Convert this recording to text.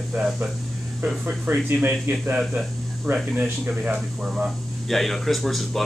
That, but for your teammate to get that recognition, gonna be happy for him, huh? Yeah, you know, Chris works his butt.